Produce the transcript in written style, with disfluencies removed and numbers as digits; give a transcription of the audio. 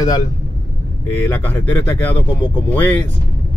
La carretera está quedando como es.